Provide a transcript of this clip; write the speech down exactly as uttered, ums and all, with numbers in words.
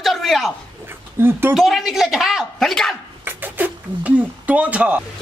जरूरी आओ तोरा निकले के हां निकाल। तो था।